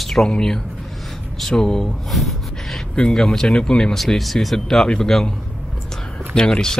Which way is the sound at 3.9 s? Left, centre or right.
Centre.